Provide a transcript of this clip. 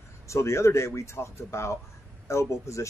So the other day we talked about elbow position.